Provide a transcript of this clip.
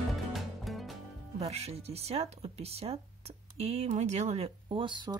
БР60, О50, и мы делали О40.